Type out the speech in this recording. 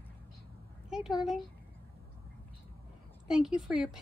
Hey, darling. Thank you for your